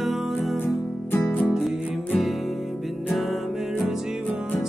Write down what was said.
आउन तिमी बिना मेरो जीवन।